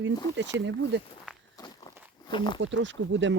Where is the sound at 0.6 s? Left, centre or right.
Right.